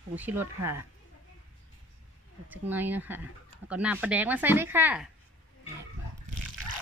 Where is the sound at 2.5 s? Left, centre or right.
Centre.